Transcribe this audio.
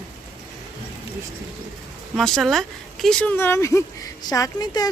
মাশাআল্লাহ কি সুন্দর, আমি শাক নিতে।